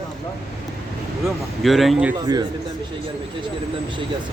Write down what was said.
Görüyor musun? Gören getiriyor. Elimden bir şey gelmiyor. Keşke elimden bir şey gelse.